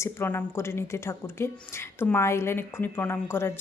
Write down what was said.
প্রণাম করে নিতে ঠাকুরকে। তো মা এলেন এক্ষুনি প্রণাম করার।